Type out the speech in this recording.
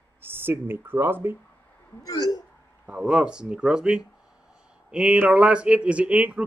Sidney Crosby. I love Sidney Crosby. And our last hit is the Ink.